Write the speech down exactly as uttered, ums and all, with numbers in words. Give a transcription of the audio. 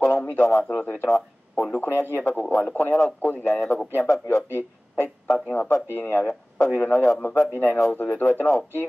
ကုန်လုံးမိသွားမှာဆိုလို့ဆိုပြီးကျွန်တော်ဟိုလူခုနှစ်ယောက်ရှိတဲ့ဘက်ကိုဟိုခုနှစ်ယောက်လောက်ကိုစီလိုင်းတဲ့ဘက်ကိုပြန်ပတ်ပြီးတော့ပြေးအဲ့ပါကင်မှာပတ်ပြေးနေရဗျ။ပတ်ပြီးတော့နောက်ကျမပတ်ပြေးနိုင်တော့ဘူးဆိုပြီးတော့သူကကျွန်တော်ပြေး။